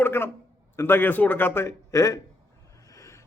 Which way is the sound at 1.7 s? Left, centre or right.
Left.